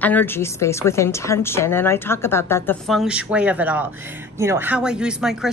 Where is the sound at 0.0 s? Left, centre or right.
Centre.